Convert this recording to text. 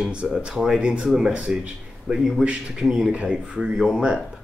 That are tied into the message that you wish to communicate through your map.